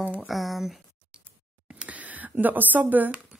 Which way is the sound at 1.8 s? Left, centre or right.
Right.